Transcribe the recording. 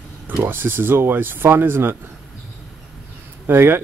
Christ, this is always fun, isn't it? There you go.